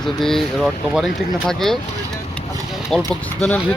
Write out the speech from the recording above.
যদি rod covering ঠিক না থাকে, অল্প কিছুদিনের।